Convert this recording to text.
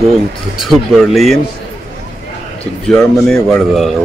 Going to Berlin, to Germany, where the